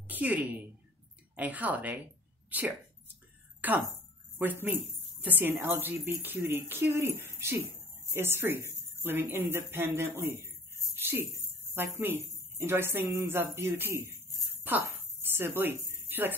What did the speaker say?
Cutie, a holiday cheer. Come with me to see an LGBTcutie cutie. She is free, living independently. She, like me, enjoys things of beauty. Possibly, she likes